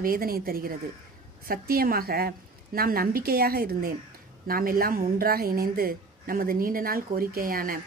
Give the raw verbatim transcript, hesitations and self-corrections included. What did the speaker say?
வேதனையை தருகிறது. சத்தியமாக நாம் நம்பிக்கையாக இருந்தேன். நாம் எல்லாம் ஒன்றாக இணைந்து நமது நீண்ட நாள் கோரிக்கையான.